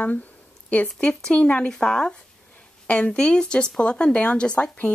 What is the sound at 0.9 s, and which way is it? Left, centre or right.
Speech, left.